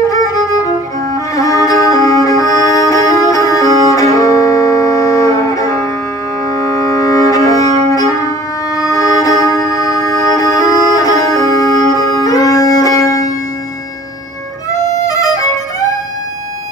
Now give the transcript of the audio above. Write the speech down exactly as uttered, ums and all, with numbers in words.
(no speech)